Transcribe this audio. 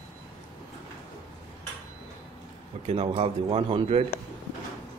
Okay, now we have the 100.